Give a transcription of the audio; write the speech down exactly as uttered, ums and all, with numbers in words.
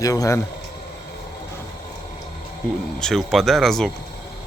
Євген. У- Ще впаде разок.